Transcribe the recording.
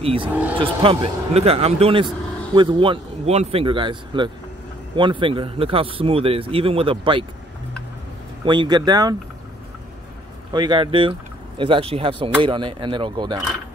Easy. Just pump it. Look, I'm doing this with one finger, guys. Look, one finger. Look how smooth it is, even with a bike. When you get down, all you got to do is actually have some weight on it and it'll go down.